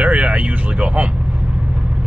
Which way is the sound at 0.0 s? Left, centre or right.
Right.